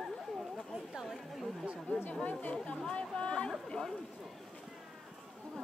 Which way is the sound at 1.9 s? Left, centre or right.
Left.